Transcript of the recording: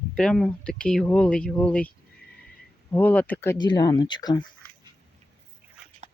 Прямо такий голий, голий, гола така діляночка.